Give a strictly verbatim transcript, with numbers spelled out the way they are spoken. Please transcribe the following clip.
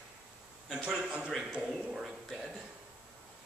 And put it under a bowl or a bed.